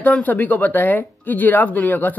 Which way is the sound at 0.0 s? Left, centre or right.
Left.